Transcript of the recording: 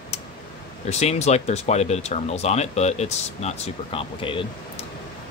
There seems like there's quite a bit of terminals on it, but it's not super complicated.